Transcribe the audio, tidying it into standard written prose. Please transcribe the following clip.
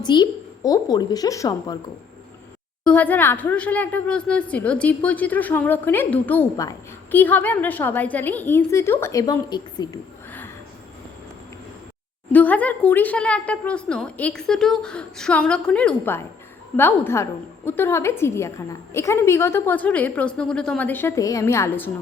জীব ও পরিবেশের সম্পর্ক। 2018 সালে একটা প্রশ্ন এসেছিল, জীববৈচিত্র্য সংরক্ষণের দুটো উপায় কী হবে? আমরা সবাই জানি ইনসিটু এবং এক্সিটু। 2020 সালে একটা প্রশ্ন, এক্সিটু সংরক্ষণের উপায় বা উদাহরণ, উত্তর হবে চিড়িয়াখানা। এখানে বিগত বছরের প্রশ্নগুলো তোমাদের সাথে আমি আলোচনা।